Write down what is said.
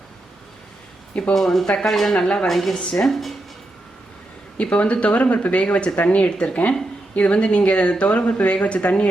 இப்போது தக்காளிலாம் நல்லா வதங்கிருச்சு. இப்போ வந்து துவரம்பருப்பு வேக வச்ச தண்ணி எடுத்திருக்கேன். இது வந்து நீங்கள் துவரம்பருப்பு வேக வச்ச தண்ணி.